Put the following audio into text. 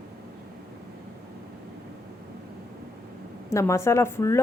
இந்த மசாலா ஃபுல்லாக.